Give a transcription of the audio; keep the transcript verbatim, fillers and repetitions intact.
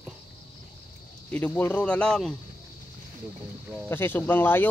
I-double row na lang. Double row. Kasi sobrang layo.